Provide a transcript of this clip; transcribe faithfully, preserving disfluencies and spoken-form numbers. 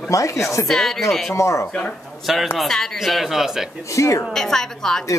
Mike is today? Saturday. No, tomorrow. Saturday's my last, Saturday. Saturday's my last day. Here. At five o'clock.